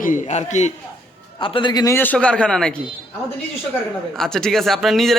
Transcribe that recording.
কি আর কি আপনাদের কি নিজস্ব কারখানা নাকি? আমাদের নিজস্ব কারখানা ভাই। আচ্ছা ঠিক আছে, আপনার নিজের।